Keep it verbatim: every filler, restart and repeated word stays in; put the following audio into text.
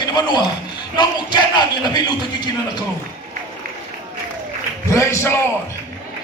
Ni manua. No mu kena ni na bilu takikina na kalau. Praise the Lord.